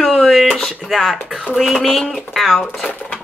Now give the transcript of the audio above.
That cleaning out.